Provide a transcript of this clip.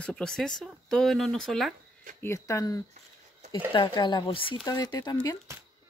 Su proceso, todo en horno solar, y está acá la bolsita de té también.